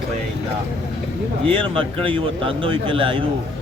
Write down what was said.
ಭಯ ಇಲ್ಲ. ಏನು ಮಕ್ಕಳಿಗೆ ಇವತ್ತು ಅಂಗವೈಕಲ್ಯ ಇದು.